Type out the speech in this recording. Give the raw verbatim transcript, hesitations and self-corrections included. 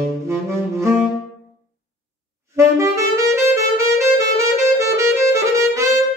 (no speech)